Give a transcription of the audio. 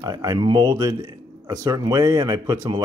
I molded a certain way and I put some